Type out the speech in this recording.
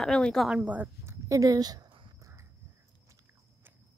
Not really gone, but it is.